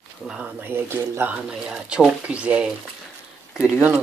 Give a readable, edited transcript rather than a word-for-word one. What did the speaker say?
Lahanaya gel lahanaya. Çok güzel. Görüyor musunuz?